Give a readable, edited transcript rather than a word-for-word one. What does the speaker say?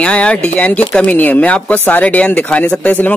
यहाँ यार डिजाइन की कमी नहीं है, मैं आपको सारे डिजाइन दिखा नहीं सकता, इसलिए मैं।